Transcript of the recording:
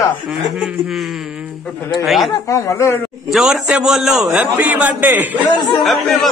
जोर से बोलो, हैप्पी बर्थडे।